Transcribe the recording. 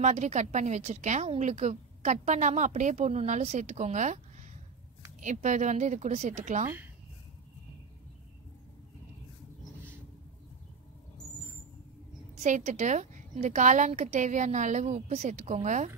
மாதிரி கட் பண்ணி வச்சுருக்கேன். உங்களுக்கு கட் பண்ணாமல் அப்படியே போடணுன்னாலும் சேர்த்துக்கோங்க. இப்போ இது வந்து இது கூட சேர்த்துக்கலாம். சேர்த்துட்டு இந்த காளானுக்கு தேவையான அளவு உப்பு சேர்த்துக்கோங்க.